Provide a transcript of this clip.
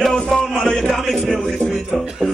Yo, sound man, you can't mix music sweeter.